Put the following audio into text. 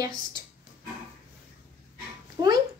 Just. Boing.